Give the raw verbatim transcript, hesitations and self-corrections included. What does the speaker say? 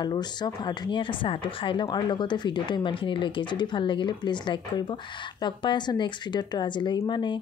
আলুৰ চপ আৰু ধুনীয়াকৈ চাহটো খাই লওঁ। আৰু লগতে ভিডিঅ'টো ইমানখিনিলৈকে, যদি ভাল লাগিলে প্লিজ লাইক কৰিব। লগ পাই আছোঁ নেক্সট ভিডিঅ'ত। আজিলৈ ইমানেই।